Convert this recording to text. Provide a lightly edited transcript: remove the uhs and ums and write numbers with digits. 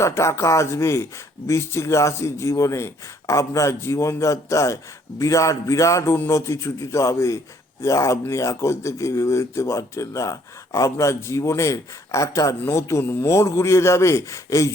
টাকা আসবে বৃশ্চিক রাশির জীবনে। আপনার জীবনযাত্রায় বিরাট বিরাট উন্নতি সূচিত হবে, যা আপনি এখন থেকে ভেবে উঠতে পারছেন না। আপনার জীবনের একটা নতুন মোড় ঘুরিয়ে যাবে এই।